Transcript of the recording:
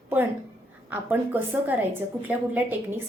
पण आपण कसं करायचं, कुठल्या कुठल्या टेक्निक्स.